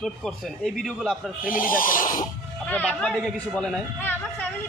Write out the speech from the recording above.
Upload করছেন, এই ভিডিওগুলো আপনার ফ্যামিলি দেখে না? আপনার বাপ মা দেখে কিছু বলে নাই? হ্যাঁ, আমার ফ্যামিলি।